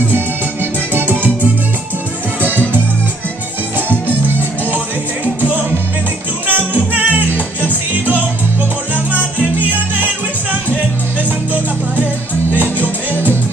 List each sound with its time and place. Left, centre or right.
0.9 s music: right
6.4 s music: right